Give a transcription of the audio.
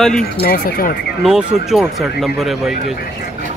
964। 964 number है भाई के।